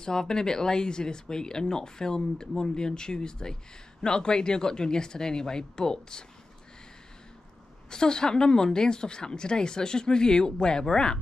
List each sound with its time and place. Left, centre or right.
0.0 s a woman's voice: centre
7.9 s a woman's voice: centre